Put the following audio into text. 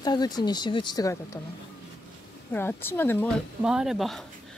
北口、西口って書いてあったな。これあっちまで回れば。